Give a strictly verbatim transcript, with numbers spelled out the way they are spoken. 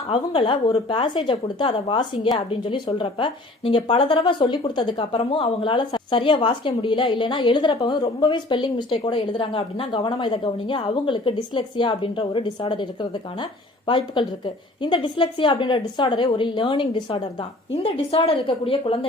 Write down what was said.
அவங்கள ஒரு பேசேஜை கொடுத்து அதை வாசிங்க அப்படின்னு சொல்லி சொல்றப்ப நீங்க பல தடவை சொல்லி கொடுத்ததுக்கு அப்புறமும் அவங்களால சரியா வாசிக்க முடியல, இல்லைன்னா எழுதுறப்ப ரொம்பவே ஸ்பெல்லிங் மிஸ்டேக்கோட எழுதுறாங்க அப்படின்னா கவனமா இதை கவனிங்க. அவங்களுக்கு டிஸ்லெக்சியா அப்படின்ற ஒரு டிசார்டர் இருக்கிறதுக்கான வாய்ப்புகள் இருக்கு. இந்த டிஸ்லெக்சியா அப்படின்ற டிசார்டரே ஒரு லேர்னிங் டிசார்டர் தான். இந்த டிசார்டர் இருக்கக்கூடிய குழந்தை.